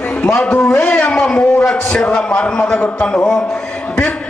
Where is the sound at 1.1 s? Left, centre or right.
Centre.